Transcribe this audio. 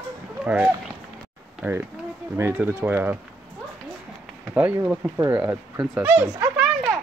All right. All right. We made it to the toy aisle. I thought you were looking for a princess thing. I found it!